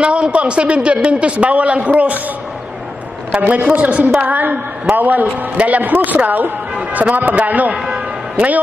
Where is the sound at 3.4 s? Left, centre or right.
Right.